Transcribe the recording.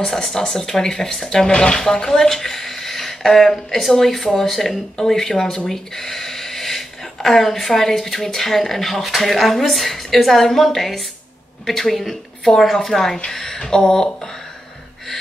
That starts on the 25th September at Blackflower College. It's only a few hours a week. And Fridays between 10 and 2:30. It was either Mondays between 4 and 9:30 or